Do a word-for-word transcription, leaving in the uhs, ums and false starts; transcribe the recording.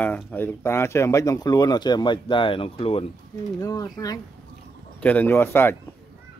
ហើយលោកតាចេះមិនក្នុងខ្លួនចេះមិនដែរក្នុងខ្លួន ញ័រសាច់ ចេះតែញ័រសាច់។